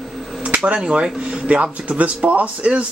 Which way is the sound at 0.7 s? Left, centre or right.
Centre.